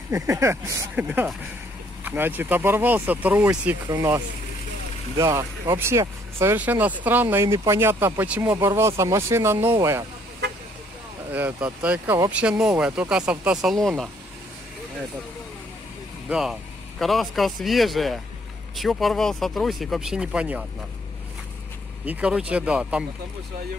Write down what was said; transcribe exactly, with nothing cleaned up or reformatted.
Да. Значит, оборвался тросик у нас. Да, вообще совершенно странно и непонятно, почему оборвался. Машина новая. Это, такая вообще новая, только с автосалона. Это, да, краска свежая. Чё порвался тросик, вообще непонятно. И, короче, да, там... Потому что.